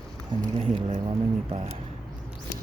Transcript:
อันนี้ก็เห็นเลยว่าไม่มีปลา